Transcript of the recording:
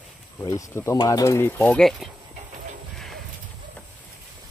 Race to mga idol ni Poge.